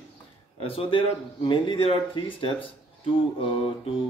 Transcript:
So there are three steps to